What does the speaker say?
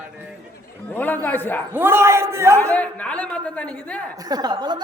எவ்வளவு காசா? 3000. நாலே மாத்திரை தான் நிக்குது. அவ்வளவுதான்.